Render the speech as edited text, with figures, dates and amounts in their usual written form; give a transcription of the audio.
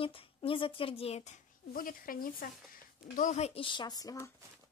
Не затвердеет. Будет храниться долго и счастливо.